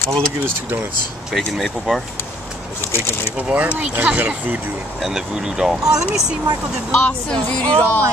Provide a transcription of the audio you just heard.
Oh, look at his two donuts. Bacon maple bar. There's a bacon maple bar, Oh my and we got a voodoo. And the voodoo doll. Oh, let me see Michael the voodoo doll. Awesome voodoo doll.